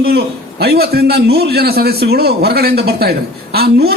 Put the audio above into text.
50ರಿಂದ 100 ಜನ ಸದಸ್ಯರುಗಳು ಹೊರಗಡೆಯಿಂದ ಬರ್ತಾ ಇದ್ದಾರೆ. ಆ 100.